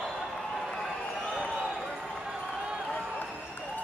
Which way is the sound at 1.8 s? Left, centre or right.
Centre.